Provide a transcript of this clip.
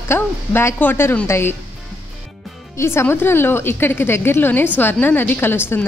Back water ఉంటాయి. ఈ సముద్రంలో ఇక్కడికి దగ్గరలోనే స్వర్ణ నది కలుస్తుంది.